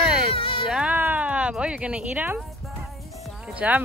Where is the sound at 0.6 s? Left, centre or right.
Centre.